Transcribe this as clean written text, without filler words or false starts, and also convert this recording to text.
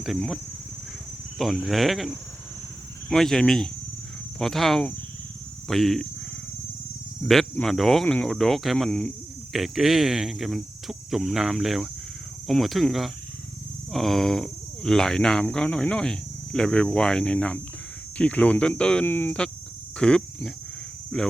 เต็มหมด ตอนแรก ไม่ใช่มี พอเฒ่า ไป เด็ดมาดอกหนึ่ง เอาดอกแกมันแก่ๆ แกมันสุกจมน้ำแล้ว เอามาถึงก็ ไหลน้ำก็น้อยๆ แล้วไปไว้ในน้ำขี้โคลนตื้นๆ สักคืบเนี่ย แล้ว